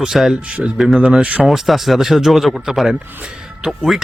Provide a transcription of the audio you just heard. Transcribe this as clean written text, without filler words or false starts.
Social বিভিন্ন ধরনের সংস্থা আছে, তাদের সাথে যোগাযোগ করতে পারেন। তো ওই